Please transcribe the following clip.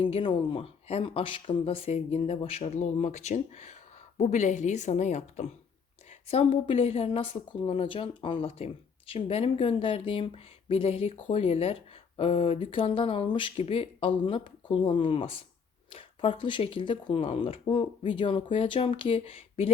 Zengin olma, hem aşkında sevginde başarılı olmak için bu bilekliği sana yaptım. Sen bu bilekleri nasıl kullanacaksın anlatayım. Şimdi benim gönderdiğim bileklik kolyeler dükkandan almış gibi alınıp kullanılmaz. Farklı şekilde kullanılır. Bu videonu koyacağım ki.